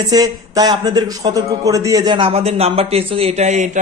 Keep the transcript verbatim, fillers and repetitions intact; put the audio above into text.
তাই আপনাদের সতর্ক করে দিয়ে যান, আমাদের নাম্বারটি এটা এটা।